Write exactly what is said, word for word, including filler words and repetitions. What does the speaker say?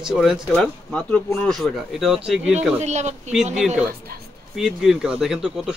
Orange colour, মাত্র পনেরোশো টাকা। এটা হচ্ছে green colour, peach green colour, peach green colour. দেখেন তো কত।